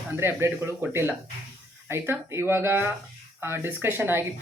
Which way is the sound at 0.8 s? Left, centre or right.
Right.